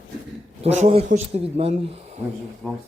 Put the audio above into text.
То що ви хочете від мене? Ми вже вам.